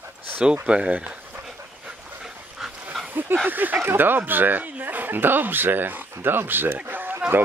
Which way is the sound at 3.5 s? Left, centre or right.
Right.